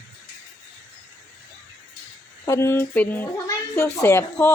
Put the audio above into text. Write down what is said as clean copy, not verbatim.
เพิ่นเป็นคือแสบคอ